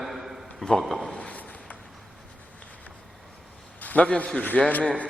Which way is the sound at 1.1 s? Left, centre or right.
Left.